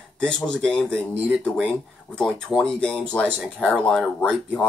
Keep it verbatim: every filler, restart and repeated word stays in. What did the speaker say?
This was a game they needed to win with only twenty games left and Carolina right behind.